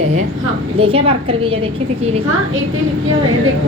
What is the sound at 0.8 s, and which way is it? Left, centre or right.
Speech, centre.